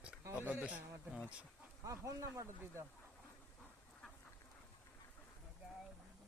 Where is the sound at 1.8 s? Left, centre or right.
Right.